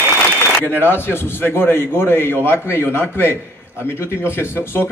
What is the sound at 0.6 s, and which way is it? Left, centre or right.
A man's voice, left.